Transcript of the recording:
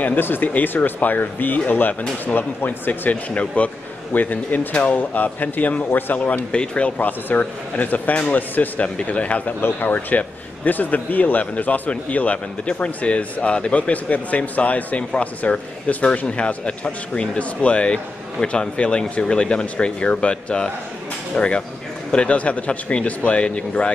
And this is the Acer Aspire V11. It's an 11.6-inch notebook with an Intel Pentium or Celeron Bay Trail processor, and it's a fanless system because it has that low-power chip. This is the V11. There's also an E11. The difference is they both basically have the same size, same processor. This version has a touchscreen display, which I'm failing to really demonstrate here, but there we go. But it does have the touchscreen display, and you can drag